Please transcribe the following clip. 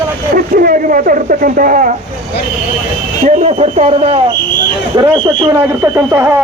ತುಚ್ಛವಾಗಿ ಮಾತಾಡಿರ್ತಕ್ಕಂತಹ ಕೇಂದ್ರ ಸರ್ಕಾರದ ಗೃಹ ಸಚಿವನಾಗಿರ್ತಕ್ಕಂತಹ.